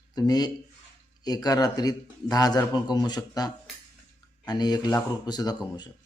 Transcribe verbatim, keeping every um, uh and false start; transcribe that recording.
तुम्ही एका रात्रीत दहा हजार पण कमवू शकता आणि एक लाख रुपयेसुद्धा कमवू शकता.